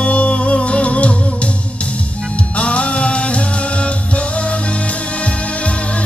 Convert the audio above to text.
I have fallen.